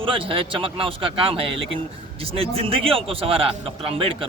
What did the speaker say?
सूरज है, चमकना उसका काम है, लेकिन जिसने जिंदगियों को संवारा डॉक्टर अम्बेडकर।